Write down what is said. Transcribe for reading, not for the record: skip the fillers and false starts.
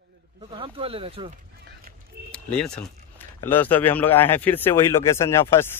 तो हम तो ले रहे, चलो। लीजिए सर। हेलो दोस्तों, अभी हम लोग आए हैं फिर से वही लोकेशन जहाँ फर्स्ट।